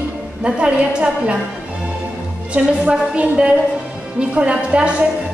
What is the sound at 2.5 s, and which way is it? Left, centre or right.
A woman's voice, centre.